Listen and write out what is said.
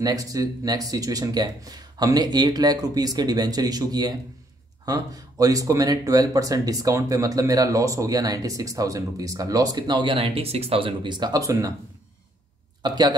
Next situation क्या है, हमने 8 लाख रुपीज़ के डिबेंचर इशू किए हैं, हाँ, और इसको मैंने 12% डिस्काउंट पे, मतलब मेरा लॉस हो गया 96,000 रुपीज़ का। लॉस कितना हो गया, 96,000 रुपीज़ का। अब सुनना, अब क्या।